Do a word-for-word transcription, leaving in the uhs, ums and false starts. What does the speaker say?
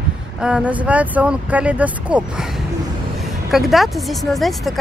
Называется он «Калейдоскоп». Когда-то здесь у нас, знаете, такая